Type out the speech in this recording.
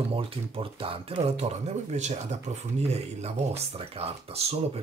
Molto importante. Allora, Toro, andiamo invece ad approfondire la vostra carta solo per